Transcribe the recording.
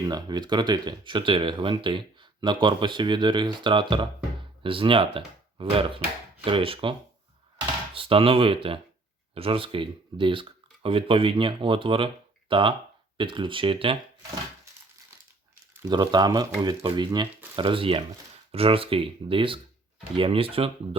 Відкрутити 4 гвинти на корпусі відеорегістратора, зняти верхню кришку, встановити жорсткий диск у відповідні отвори та підключити дротами у відповідні роз'єми. Жорсткий диск ємністю до